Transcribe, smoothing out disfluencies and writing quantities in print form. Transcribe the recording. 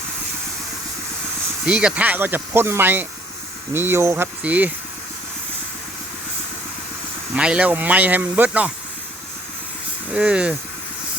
สีกระทะก็จะพ่นใหม่ มีโยครับสี ใหม่แล้วใหม่ให้มันเบิดเนาะ เออ